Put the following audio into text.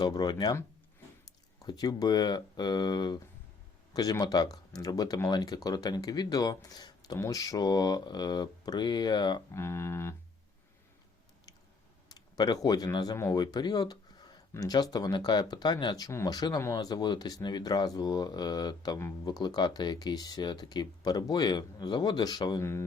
Доброго дня. Хотів би, скажімо так, зробити маленьке коротеньке відео, тому що при переході на зимовий період часто виникає питання, чому машина може заводитись не відразу, там викликати якісь такі перебої. Заводиш, а він